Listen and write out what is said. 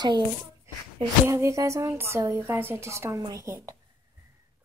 Tell you, I have you guys on, so you guys are just on my hand.